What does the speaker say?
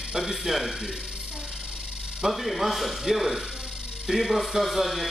Объясняют ей. Смотри, Маша, делаешь три броска задние.